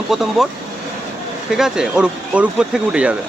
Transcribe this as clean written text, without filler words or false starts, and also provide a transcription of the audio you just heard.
প্রথম বোর্ড, ঠিক আছে, ওর উপর থেকে উঠে যাবে।